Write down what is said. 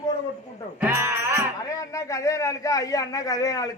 కొట్టుకుంటావు. అరే అన్నాక అదే నాలుక, అయ్యా అన్నాక అదే నాలుక.